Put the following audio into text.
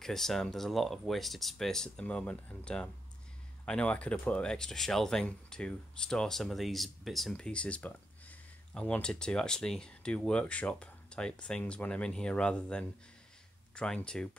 Because there's a lot of wasted space at the moment, and I know I could have put up extra shelving to store some of these bits and pieces, but I wanted to actually do workshop type things when I'm in here rather than trying to